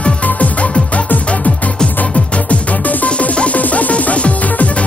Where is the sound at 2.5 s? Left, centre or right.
Left.